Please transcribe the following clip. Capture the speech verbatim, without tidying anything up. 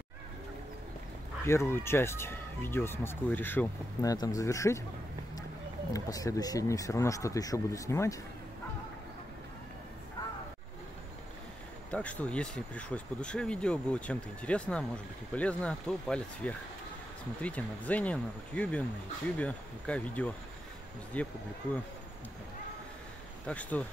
Первую часть видео с Москвы решил на этом завершить. На последующие дни все равно что-то еще буду снимать. Так что, если пришлось по душе видео, было чем-то интересно, может быть и полезно, то палец вверх. Смотрите на Дзене, на Рутюбе, на Ютубе, ВК-видео. Везде публикую. Так что.